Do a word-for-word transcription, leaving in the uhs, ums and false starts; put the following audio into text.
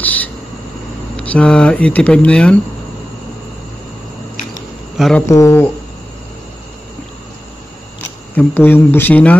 Sa eighty-five na yan. Para po yan po yung busina.